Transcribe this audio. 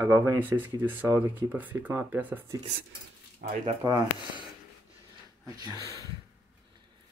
Agora vou encher esse aqui de solda aqui pra ficar uma peça fixa. Aí dá pra... Aqui.